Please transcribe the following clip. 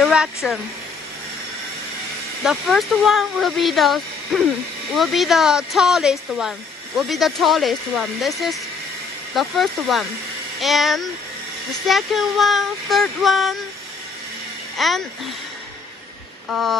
Direction. The first one will be the tallest one. Will be the tallest one. This is the first one, and the second one, third one, and.